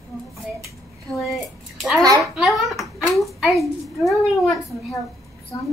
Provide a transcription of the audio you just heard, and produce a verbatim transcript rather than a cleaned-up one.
A little bit. But I want, I want, I, I really want some help. Some.